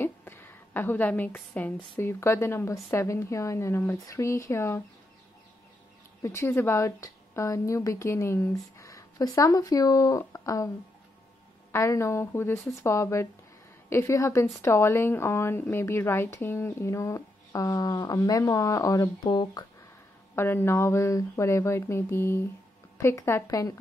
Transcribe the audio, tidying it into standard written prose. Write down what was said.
I hope that makes sense. So you've got the number 7 here and the number 3 here, which is about new beginnings. For some of you, I don't know who this is for, but if you have been stalling on maybe writing, you know, a memoir or a book or a novel, whatever it may be, pick that pen.